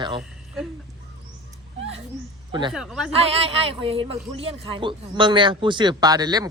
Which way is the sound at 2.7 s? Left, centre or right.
Centre.